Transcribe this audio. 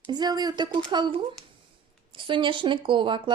Взяли отаку халву соняшникова.